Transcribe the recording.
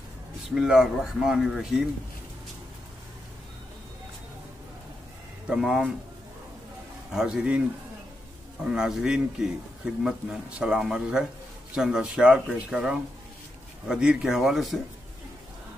बिस्मिल्लाहिर्रहमानिर्रहीम। तमाम हाज़िरीन और नाज़रीन की खिदमत में सलाम अर्ज़ है। चंद अशियार पेश कर रहा हूँ गदीर के हवाले से।